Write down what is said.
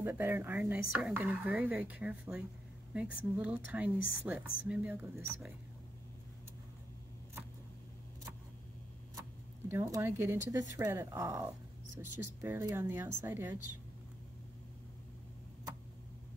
Bit better and iron nicer, I'm going to very, very carefully make some little tiny slits. Maybe I'll go this way. You don't want to get into the thread at all, so it's just barely on the outside edge.